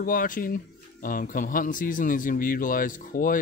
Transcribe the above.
Watching. Come hunting season, these are going to be utilized quite